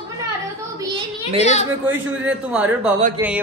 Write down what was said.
बना रहे हो तो ये नहीं है। मेरे इसमें कोई शूज नहीं, तुम्हारे और बाबा के हैं ये।